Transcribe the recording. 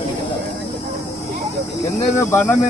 కింద బండ మీద.